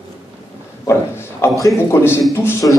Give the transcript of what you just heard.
Voilà. Après, vous connaissez tous ce